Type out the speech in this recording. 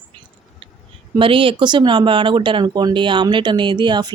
మరి ఎక్కువసేపు నానబెట్టారనుకోండి, ఆమ్లెట్ అనేది ఆ.